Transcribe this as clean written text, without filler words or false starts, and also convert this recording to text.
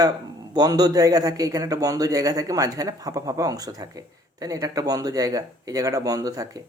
বন্ধ জায়গা থাকে, এখানে একটা বন্ধ জায়গা থাকে, মাঝখানে ফাঁপা ফাঁপা অংশ থাকে, তাই না? এটা একটা বন্ধ জায়গা, এই জায়গাটা বন্ধ থাকে।